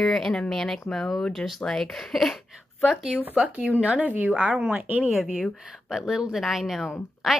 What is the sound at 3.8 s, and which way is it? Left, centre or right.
Speech, right.